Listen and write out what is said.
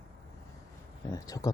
적합.